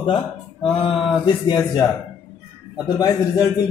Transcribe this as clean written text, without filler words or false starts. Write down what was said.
The this gas jar. Otherwise result will